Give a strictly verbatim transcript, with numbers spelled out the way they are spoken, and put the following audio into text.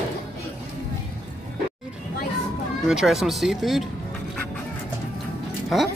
You wanna try some seafood? Huh?